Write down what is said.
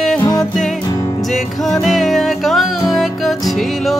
হাতে যেখানে একা একা ছিল।